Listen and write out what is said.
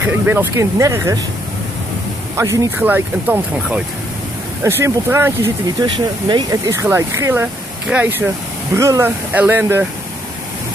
Je bent als kind nergens als je niet gelijk een tantrum gooit. Een simpel traantje zit er niet tussen. Nee, het is gelijk gillen, krijsen, brullen, ellende.